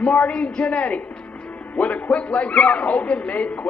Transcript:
Marty Jannetty. With a quick leg drop, Hogan made quick.